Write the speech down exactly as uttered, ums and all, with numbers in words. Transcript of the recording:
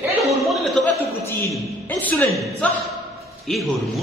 إيه الهرمون اللي طبيعته بروتين؟ انسولين، صح؟ إيه هرمون؟